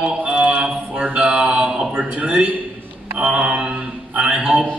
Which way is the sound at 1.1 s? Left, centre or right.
Right.